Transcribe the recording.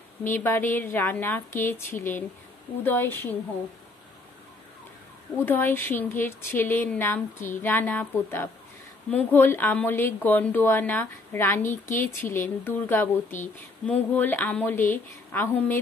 মেবারের রানা কে ছিলেন? উদয় সিংহ। উদয় সিংহের ছেলের নাম কি? রানা প্রতাপ। মুঘল আমলে গন্ডোয়ানা রানী কে ছিলেন? দুর্গাবতী। মুঘল আমলে আহমেদ।